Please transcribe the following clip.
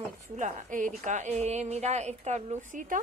Muy chula, Erika. Mira esta blusita.